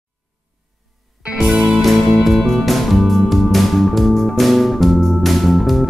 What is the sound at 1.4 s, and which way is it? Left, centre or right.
Music, right.